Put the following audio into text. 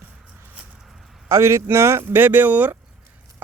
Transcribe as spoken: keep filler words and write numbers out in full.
આવી રીતના બે બે ઓર.